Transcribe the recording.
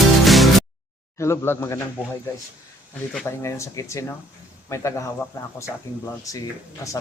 Hello vlog, magandang buhay guys. Nandito tayo ngayon sa kitchen, no? May tagahawak na ako sa aking vlog, si kasama.